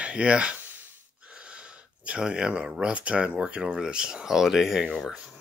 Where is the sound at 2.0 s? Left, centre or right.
Right.